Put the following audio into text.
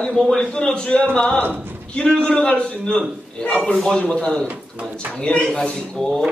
몸을 이끌어줘야만 길을 걸어갈 수 있는 앞을 보지 못하는 그만 장애를 가지고.